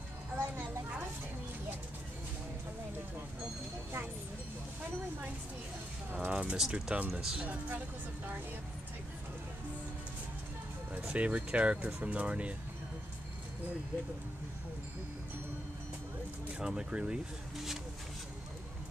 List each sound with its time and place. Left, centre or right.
0.4 s a sound: right
6.1 s a sound: right
6.7 s speech: right
7.2 s speech: centre
7.4 s speech: right
10.9 s speech: right
16.5 s speech: centre